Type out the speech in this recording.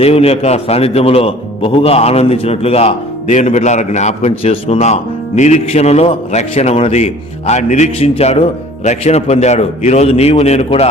దేవుని యొక్క సాన్నిధ్యములో బహుగా ఆనందించినట్లుగా దేవుని బిడ్డలారా జ్ఞాపకం చేసుకుందాం. నిరీక్షణలో రక్షణ ఉన్నది. ఆయన నిరీక్షించాడు, రక్షణ పొందాడు. ఈరోజు నీవు నేను కూడా.